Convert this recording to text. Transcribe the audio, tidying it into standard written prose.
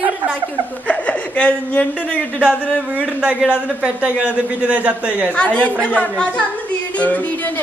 വീടുണ്ടാക്കി കൊടുക്കും. ഞണ്ടിനെ കിട്ടിയിട്ട് അതിന് വീടുണ്ടാക്കിയിട്ട് അതിന് പെറ്റാക്കി അത് പിന്നെ ചത്തായി. അത് അന്ന് വീഡിയോന്റെ.